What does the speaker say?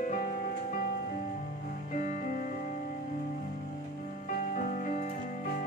(no speech)